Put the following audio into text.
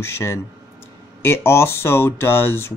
It also does